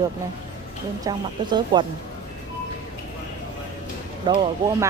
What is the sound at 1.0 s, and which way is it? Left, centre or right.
Speech, centre.